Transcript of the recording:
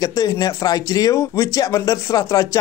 ទេសអ្នកស្រាវជ្រាវ វេជ្ជបណ្ឌិតសាស្ត្រាចា